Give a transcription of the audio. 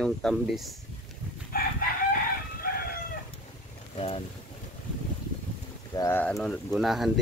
Yung tambis. Yan. Saka ano, gunahan din.